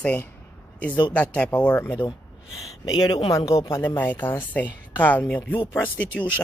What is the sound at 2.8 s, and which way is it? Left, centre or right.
Speech, left.